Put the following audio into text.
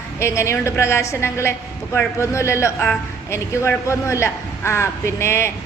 എങ്ങനെയുണ്ട് പ്രകാശനങ്ങളെ? ഇപ്പോൾ കുഴപ്പമൊന്നുമില്ലല്ലോ? ആ, എനിക്ക് കുഴപ്പമൊന്നുമില്ല. ആ, പിന്നെ.